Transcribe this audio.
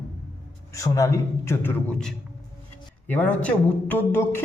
সোনালী চতুর্ভুজ। এবার হচ্ছে উত্তর দক্ষিণ।